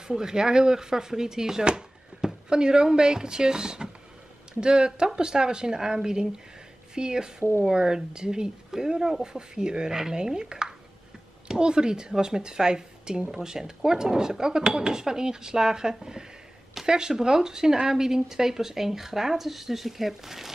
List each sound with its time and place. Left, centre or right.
0.1 s speech: centre